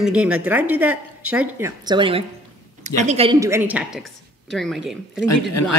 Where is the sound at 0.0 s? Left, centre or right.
Centre.